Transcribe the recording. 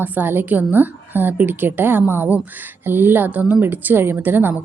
മസാലയ്ക്കൊന്ന് പിടിക്കട്ടെ. ആ മാവും എല്ലാം അതൊന്നും പിടിച്ച് കഴിയുമ്പോഴത്തേനും നമുക്ക്.